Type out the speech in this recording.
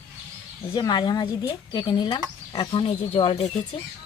এই যে মাঝামাঝি দিয়ে কেটে নিলাম। এখন এই যে জল রেখেছি।